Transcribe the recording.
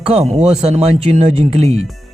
रक्कम व सन्मानचिन्ह जिंकली.